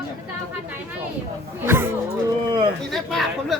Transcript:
จะเอาคันไหนให้ ที่ได้ป้าผมเลือก